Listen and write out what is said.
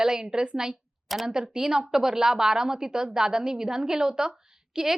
Interest नाही. त्यानंतर 3 ऑक्टोबरला बारामतीतच दादांनी विधान केलं होतं की एक